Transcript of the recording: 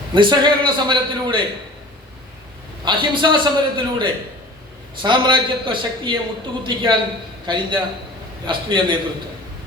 നിസ്സഹകരണ സമരത്തിലൂടെ, അഹിംസാ സമരത്തിലൂടെ സാമ്രാജ്യത്വ ശക്തിയെ മുട്ടുകുത്തിക്കാൻ കഴിഞ്ഞ രാഷ്ട്രീയ നേതൃത്വം.